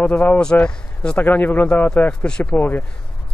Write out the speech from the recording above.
Spowodowało, że ta gra nie wyglądała tak jak w pierwszej połowie.